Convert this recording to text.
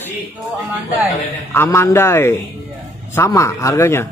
Itu Amandai. Amandai. Sama harganya.